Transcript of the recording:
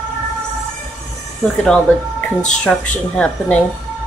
Look at all the construction happening.